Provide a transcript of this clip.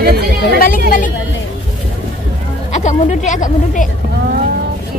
Balik, balik. Agak mundur deh, agak mundur deh.